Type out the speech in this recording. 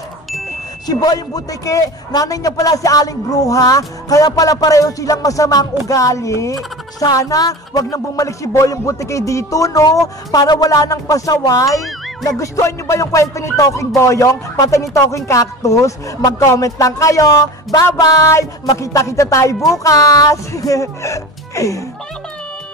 Si Boyong Butiki, nanay niya pala si Aling Bruha, kaya pala pareho silang masamang ugali. Sana wag nang bumalik si Boyong Butiki dito, no? Para wala nang pasaway. Nagustuhan niyo ba yung kwento ni Talking Boyong, pati ni Talking Cactus? Mag-comment lang kayo. Bye-bye! Makita-kita tayo bukas!